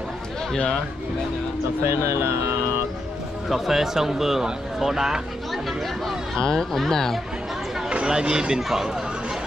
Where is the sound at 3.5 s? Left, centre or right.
Centre.